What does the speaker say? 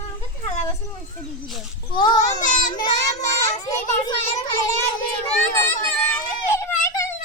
আমাকে থালা বাসন মুছতে দিয়েছিল। ও ma'am, ma'am, free fire.